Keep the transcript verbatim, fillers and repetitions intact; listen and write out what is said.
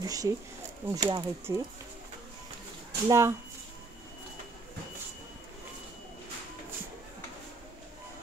Bûcher, donc j'ai arrêté. Là,